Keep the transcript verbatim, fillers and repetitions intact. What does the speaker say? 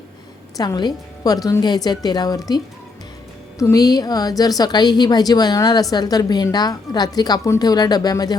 चांगले परतून घ्यायचे आहेत तेलावरती. तुम्ही जर सकाळी ही भाजी बनवणार असाल तर भेंडा रात्री कापून ठेवला डब्यामध्ये.